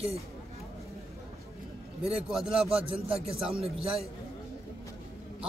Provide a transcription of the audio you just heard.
के मेरे को आदिलाबाद जनता के सामने भिजाए।